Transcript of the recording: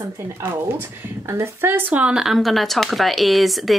Something old. And the first one I'm going to talk about is